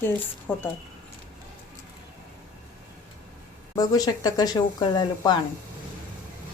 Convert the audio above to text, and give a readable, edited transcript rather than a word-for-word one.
केस होतात. बघू शकता कसे उकळलेलं पाणी.